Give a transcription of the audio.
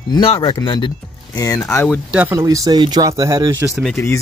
Not recommended. And I would definitely say drop the headers just to make it easier.